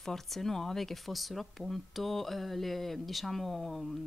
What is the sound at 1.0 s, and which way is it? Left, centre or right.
Speech, centre.